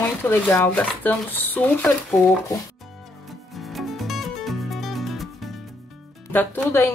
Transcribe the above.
Muito legal, gastando super pouco. Tá tudo aí.